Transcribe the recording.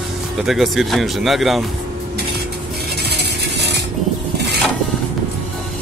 Dlatego stwierdziłem, że nagram.